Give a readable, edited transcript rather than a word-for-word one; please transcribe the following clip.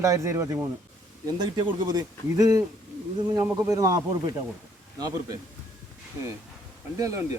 2023. എന്താ കിട്ടിയാ കൊടുക്കുന്നത്? ഇത് നമുക്ക് ഒരു 40 റുപ്യ ഇട്ടാൽ കൊടുക്കും. 40 റുപ്യ. വണ്ടി നല്ല വണ്ടിയാ.